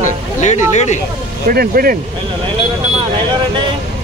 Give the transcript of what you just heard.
Lady lady. పెట్టండి పెట్టండి.